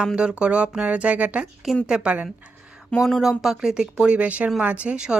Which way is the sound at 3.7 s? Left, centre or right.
Centre.